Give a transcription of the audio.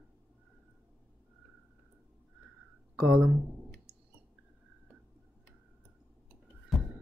Column.